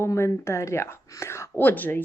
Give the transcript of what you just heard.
Коментарях. Отже,